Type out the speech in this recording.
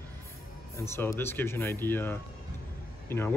And so this gives you an idea, you know,